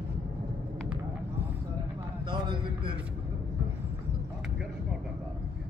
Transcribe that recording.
Tamam, özür dilerim. Karışma oradan da artık.